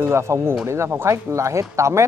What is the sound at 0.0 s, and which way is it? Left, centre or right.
Speech, right.